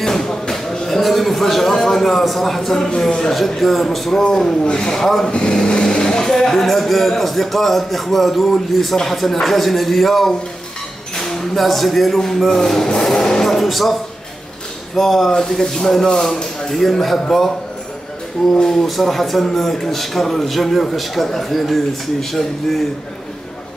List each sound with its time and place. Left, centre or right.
0.0 s speech: centre
5.3 s speech: left
13.0 s a sound: centre
15.0 s speech: centre
18.5 s speech: centre